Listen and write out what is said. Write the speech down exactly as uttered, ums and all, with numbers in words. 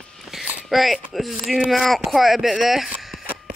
Right, let's zoom out quite a bit there.